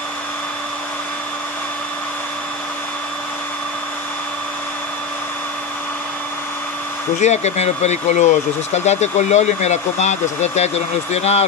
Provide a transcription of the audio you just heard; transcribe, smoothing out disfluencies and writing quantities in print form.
Così è anche meno pericoloso. Se scaldate con l'olio, mi raccomando, state attenti a non ustionare.